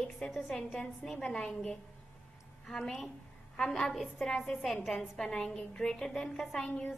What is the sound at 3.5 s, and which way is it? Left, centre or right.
Speech, centre.